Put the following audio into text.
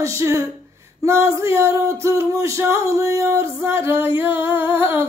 Nazlı yar oturmuş ağlıyor zaraya.